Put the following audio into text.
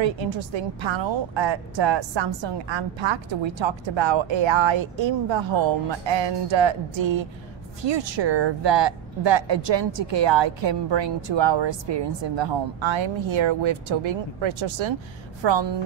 Very interesting panel at Samsung Unpacked. We talked about AI in the home and the future that agentic AI can bring to our experience in the home. I'm here with Tobin Richardson from